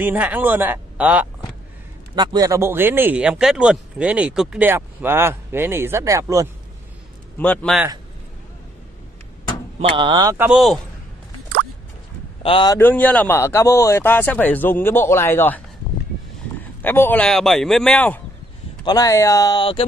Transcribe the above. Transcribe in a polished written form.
Zin hãng luôn đấy. Đặc biệt là bộ ghế nỉ em kết luôn, ghế nỉ cực đẹp và ghế nỉ rất đẹp luôn, mượt mà. Mở cabo. Đương nhiên là mở cabo thì ta sẽ phải dùng cái bộ này rồi. Cái bộ này là 70 ml. Con này cái.